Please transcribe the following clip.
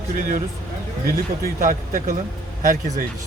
Ediyoruz. Birlik Oto'yu takipte kalın. Herkese hayırlı işler.